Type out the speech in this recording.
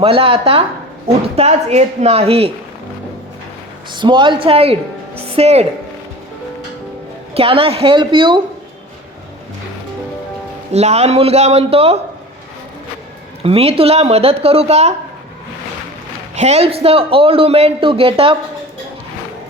मला आता उठताच येत नाही. Small child said, "Can I help you?" लहान मुलगा म्हणतो, मी तुला मदत करू का? Helps the old woman to get up.